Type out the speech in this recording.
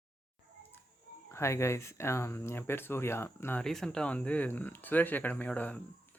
Hi guys, என் பேர் சூர்யா. நான் ரீசெண்டாக வந்து சுரேஷ் அகாடமியோட.